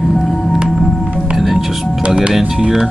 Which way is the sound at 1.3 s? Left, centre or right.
Centre.